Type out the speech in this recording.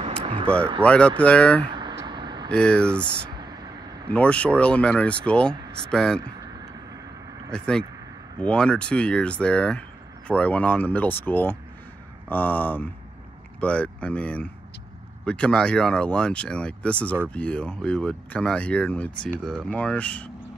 But right up there is North Shore Elementary School. Spent, I think, 1 or 2 years there before I went on to middle school. But I mean, we'd come out here on our lunch and like, this is our view. We would come out here and we'd see the marsh.